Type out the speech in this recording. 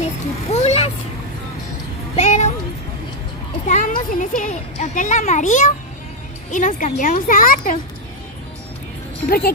Esquipulas, pero estábamos en ese hotel amarillo y nos cambiamos a otro. Porque